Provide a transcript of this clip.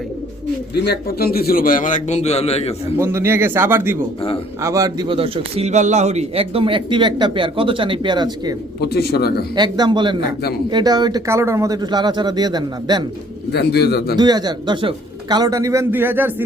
ডিম এক পর্যন্ত ছিল ভাই, আমার এক বন্ধু লয়ে গেছে। বন্ধু নিয়ে গেছে, আবার দিব। হ্যাঁ। আবার দিব দর্শক, সিলভার লাহোরি একদম অ্যাক্টিভ একটা পেয়ার। কত চান এই পেয়ার আজকে? 2500 টাকা। একদম বলেন না। একদম। এটা ওইটা কালোটার মধ্যে একটু লাড়াচাড়া দিয়ে দেন না, দেন। দেন 2000 দেন। 2000। দর্শক কালোটা নিবেন 2000।